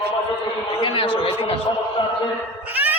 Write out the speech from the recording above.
এখানে আসো, এদিকে আসো।